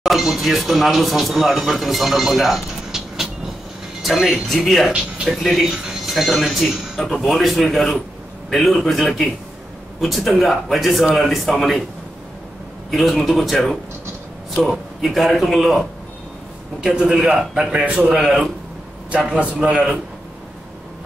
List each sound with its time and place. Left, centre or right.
0.0 s speech: centre
12.9 s speech: centre
16.8 s speech: centre
19.0 s a man's voice: right